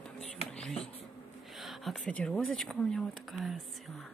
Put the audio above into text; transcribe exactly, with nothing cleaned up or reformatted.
Там всю жизнь. А, кстати, розочка у меня вот такая расцвела.